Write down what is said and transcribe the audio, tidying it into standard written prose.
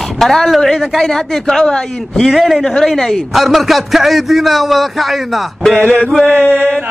Araallow ciidankayna hadday kacow haayin hiideynayna xuraynayin. Ar markaad kacaydiinaan wada kacaynaa. Beledweyn.